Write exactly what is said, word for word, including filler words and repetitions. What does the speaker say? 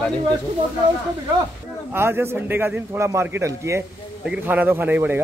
देखो आज है संडे का दिन, थोड़ा मार्केट हल्की है, लेकिन खाना तो खाना ही पड़ेगा।